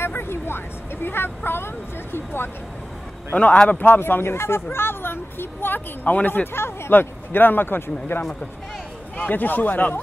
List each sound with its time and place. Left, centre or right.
0.0 s a sound: left
1.0 s speech: left
3.6 s a man's voice: left
4.0 s a man's voice: left
6.5 s speech: left
9.1 s a man's voice: left